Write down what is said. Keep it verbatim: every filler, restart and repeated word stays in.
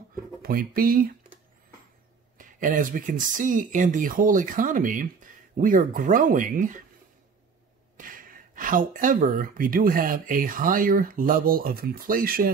Point B. And as we can see in the whole economy, we are growing. However, we do have a higher level of inflation.